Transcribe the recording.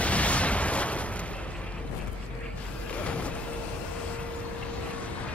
(no speech)